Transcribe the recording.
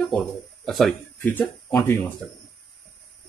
করবো, sorry, future কন্টিনিউয়াসটা করবো।